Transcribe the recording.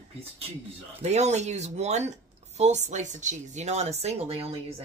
Piece of cheese on it. They only use one full slice of cheese. You know, on a single, they only use a